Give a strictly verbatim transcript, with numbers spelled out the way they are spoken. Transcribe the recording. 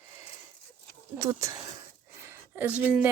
Тут звільнили.